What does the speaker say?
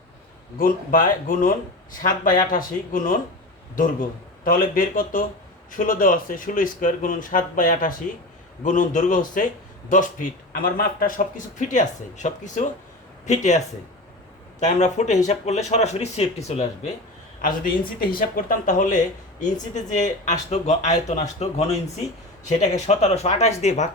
গুণ বাই গুণন 7/88 গুণন দৈর্ঘ্য। তাহলে বের কত? 16 দেওয়া আছে, 16 স্কোয়ার গুণন 7/88 গুণন দৈর্ঘ্য হচ্ছে 10 ফিট। আমার মাপটা সব কিছু ফিটে আছে, সব কিছু ফিটে আছে, তাই আমরা ফুটে হিসাব করলে সরাসরি সিএফটি চলে আসবে। আর যদি ইঞ্চিতে হিসাব করতাম তাহলে ইঞ্চিতে যে আসতো আয়তন আসতো ঘন ইঞ্চি, সেটাকে 1728 দিয়ে ভাগ।